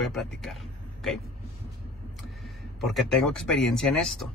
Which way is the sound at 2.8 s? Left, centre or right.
Centre.